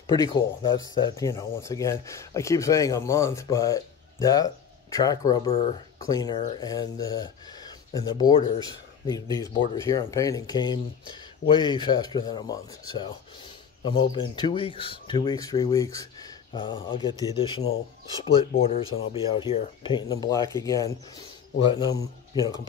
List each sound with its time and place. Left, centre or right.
0.0 s speech: centre